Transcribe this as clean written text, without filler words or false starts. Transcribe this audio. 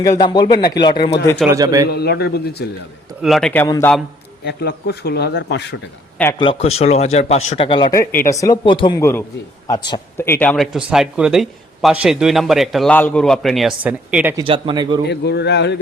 Single দাম বলবেন নাকি লটের মধ্যেই চলে যাবে? লটের মধ্যে চলে যাবে। লটে কেমন দাম? 1,16,500 টাকা। 1,16,500 টাকা লটের। এটা ছিল প্রথম গরু। জি। আচ্ছা, তো এটা আমরা একটু সাইড করে দেই। পাশে 2 নম্বরে একটা লাল গরু আপনি নিয়ে আসছেন, এটা কি জাতমানের গরু? এই গরুরা হলে।